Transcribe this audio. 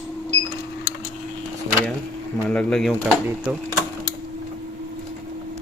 So ayan, malaglag yung cap dito.